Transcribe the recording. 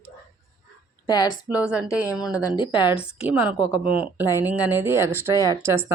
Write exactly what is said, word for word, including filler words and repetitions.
Pods blouse అంటే ఏముండదండి, ప్యాడ్స్కి మనకు ఒక లైనింగ్ అనేది ఎక్స్ట్రా యాడ్ చేస్తాం.